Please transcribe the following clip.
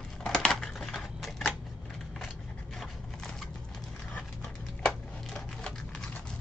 (no speech)